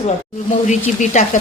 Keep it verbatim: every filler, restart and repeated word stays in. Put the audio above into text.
मोहरीची बी टाकत.